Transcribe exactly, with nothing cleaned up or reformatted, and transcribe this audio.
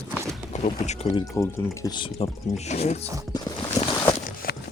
Коробочка від Golden Cage сюди поміщається.